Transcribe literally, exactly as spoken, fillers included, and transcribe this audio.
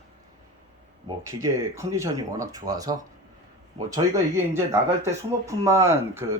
뭐 기계 컨디션이 워낙 좋아서 뭐 저희가 이게 이제 나갈 때 소모품만 그.